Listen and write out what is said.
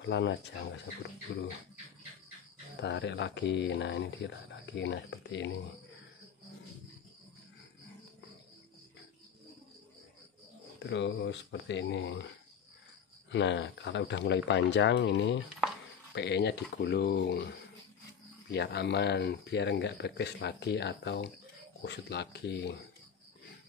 Pelan aja, nggak usah buru-buru. Tarik lagi. Nah, ini ditarik lagi. Nah, seperti ini. Terus seperti ini. Nah, kalau udah mulai panjang ini PE nya digulung biar aman, biar nggak backlash lagi atau kusut lagi.